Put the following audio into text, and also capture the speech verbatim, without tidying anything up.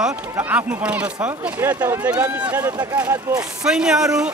र आफ्नो बनाउँदछ। सैन्यहरू।